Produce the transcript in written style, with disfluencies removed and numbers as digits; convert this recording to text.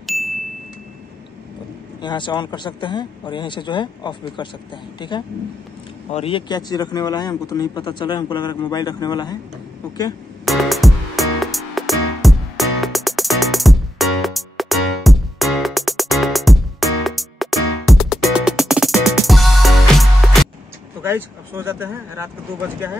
तो यहाँ से ऑन कर सकते हैं और यहीं से जो है ऑफ भी कर सकते हैं, ठीक है। और ये क्या चीज़ रखने वाला है हमको तो नहीं पता चला है, हमको लग रहा है मोबाइल रखने वाला है। ओके, तो गाइज अब सो जाते हैं, रात के 2 बज गया है।